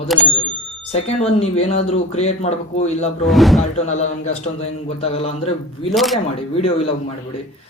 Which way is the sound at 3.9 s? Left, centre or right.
Left.